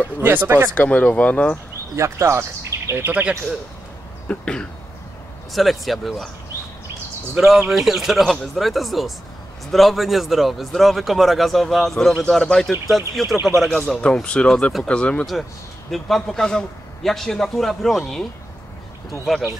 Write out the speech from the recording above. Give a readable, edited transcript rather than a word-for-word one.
Wyspa Nie, to tak jak skamerowana. Jak tak, to tak jak selekcja była. Zdrowy, niezdrowy, zdrowy to ZUS. Zdrowy, niezdrowy, zdrowy komora gazowa, zdrowy do arbajtu, to jutro komora gazowa. Tą przyrodę pokażemy. Gdyby pan pokazał, jak się natura broni, to uwaga, bo